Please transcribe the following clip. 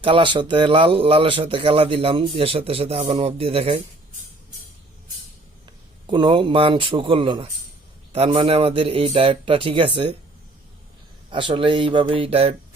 Colour সাথে লাল, লালের সাথে কালা দিলাম, দিয়ে সাথে সাথে আবার মাপ দিয়ে দেখাই, কোনো মান শো করলো না। তার মানে আমাদের এই ডায়োডটা ঠিক আছে। আসলে এইভাবেই ডায়োড।